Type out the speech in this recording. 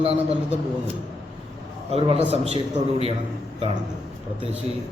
പലയിടത്തും പോകുന്നത്. അവർ വളരെ സംശയത്തോടു കൂടിയാണ് കാണുന്നത്. പ്രത്യേകിച്ച്.